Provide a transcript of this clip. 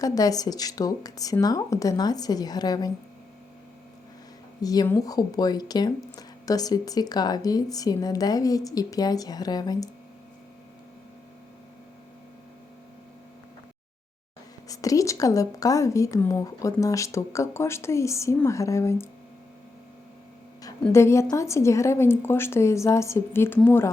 10 штук, ціна 11 гривень. Є мухобойки, досить цікаві, ціни 9 і 5 гривень. Стрічка липка від мух, одна штука коштує 7 гривень. 19 гривень коштує засіб від мурах.